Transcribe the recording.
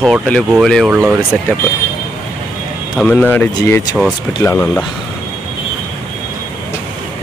Hotel പോലെയുള്ള ഒരു setup. Tamil Nadu GH ഹോസ്പിറ്റലാണ്.